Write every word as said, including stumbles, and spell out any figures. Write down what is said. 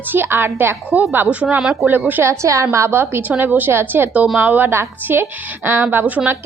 আর দেখো বাবুসোনা আমার কোলে বসে আছে আর মা বাবা পিছনে বসে আছে। তো মা বাবা ডাকছে বাবুসোনাকে।